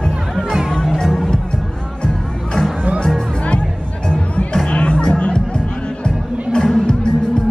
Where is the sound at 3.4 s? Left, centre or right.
Left.